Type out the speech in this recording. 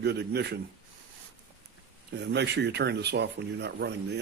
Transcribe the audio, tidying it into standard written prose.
Good ignition. And make sure you turn this off when you're not running the